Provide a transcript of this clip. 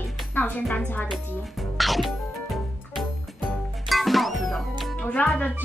那我先单吃它的鸡，还蛮好吃的。我觉得它的鸡。